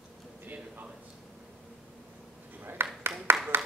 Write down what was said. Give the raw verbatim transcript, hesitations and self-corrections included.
Any other comments? All right. Thank you very